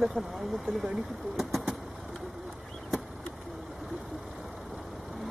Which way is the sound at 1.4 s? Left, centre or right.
Centre.